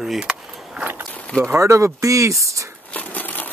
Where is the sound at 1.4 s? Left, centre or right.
Right.